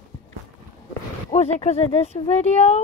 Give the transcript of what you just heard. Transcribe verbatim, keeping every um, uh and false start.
Was it because of this video?